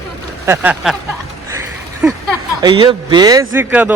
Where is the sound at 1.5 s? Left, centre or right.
Centre.